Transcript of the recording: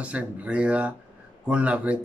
Se enreda con la red.